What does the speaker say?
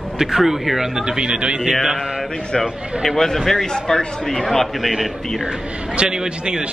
The crew here on the Divina, don't you think? Yeah, I think so. It was a very sparsely populated theater. Jenny, what did you think of the